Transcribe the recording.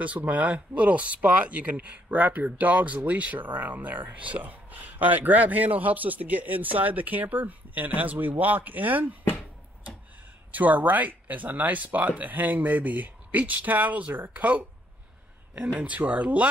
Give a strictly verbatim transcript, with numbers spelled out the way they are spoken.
This with my eye. Little spot you can wrap your dog's leash around there. So, all right, grab handle helps us to get inside the camper. And as we walk in, to our right is a nice spot to hang maybe beach towels or a coat. And then to our left,